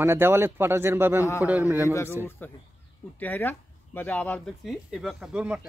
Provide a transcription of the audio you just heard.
মানে দেওয়ালে ফাটা যেরকম ভাবে ফুটে উঠছে, উঠতে হাইরা বাদে আবার দেখছি এবার একটা দৌড় মারছে।